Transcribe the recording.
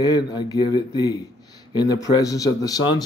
I give it thee, in the presence of the sons